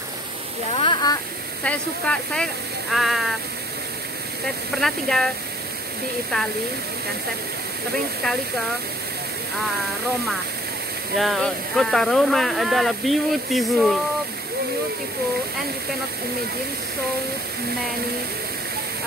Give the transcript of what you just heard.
Ya, saya suka, saya pernah tinggal di Italia dan saya sering sekali ke Roma. Ya, kota Roma adalah beautiful. So beautiful and you cannot imagine so many.